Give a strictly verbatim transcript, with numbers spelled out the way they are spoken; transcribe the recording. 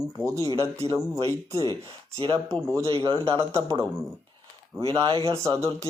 பொது இடத்திலும் வைத்து சிறப்பு பூஜைகள் நடத்தப்படும். விநாயகர் சதுர்த்தி.